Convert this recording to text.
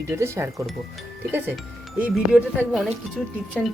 ভিডিওতে শেয়ার করব, ঠিক আছে? এই ভিডিওতে থাকবে অনেক কিছু টিপস অ্যান্ড।